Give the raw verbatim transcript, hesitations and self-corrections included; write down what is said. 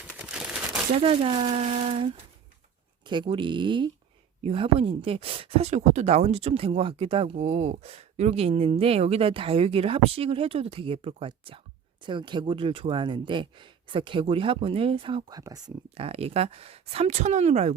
짜자잔! 개구리 이 화분인데 사실 이것도 나온 지 좀 된 것 같기도 하고 이렇게 있는데 여기다 다육이를 합식을 해줘도 되게 예쁠 것 같죠. 제가 개구리를 좋아하는데 그래서 개구리 화분을 사갖고 와봤습니다. 얘가 삼천 원으로 알고.